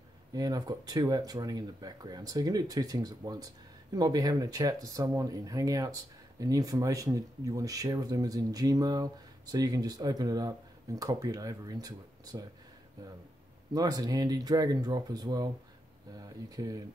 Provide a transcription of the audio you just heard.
And I've got two apps running in the background. So you can do two things at once. You might be having a chat to someone in Hangouts, and the information that you want to share with them is in Gmail, so you can just open it up and copy it over into it. So nice and handy, drag and drop as well. You can